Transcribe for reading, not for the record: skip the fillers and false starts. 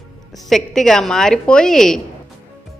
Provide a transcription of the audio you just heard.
శక్తిగా మారిపోయి.